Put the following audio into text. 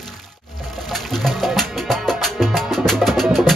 (no speech)